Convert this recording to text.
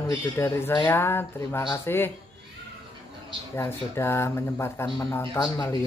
Video dari saya, terima kasih yang sudah menyempatkan menonton, melihat.